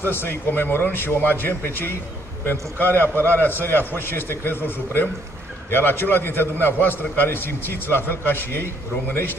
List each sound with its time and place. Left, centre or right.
0.0 s a man's voice: left